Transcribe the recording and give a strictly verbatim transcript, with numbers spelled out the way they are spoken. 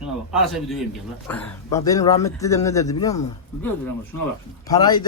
Şuna bak. Al bir döveyim gel lan. Bak benim rahmetli dedem ne derdi biliyor musun? Biliyordur ama şuna bak şuna. Parayı.